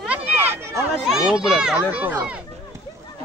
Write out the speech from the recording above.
О, блядь, далеко.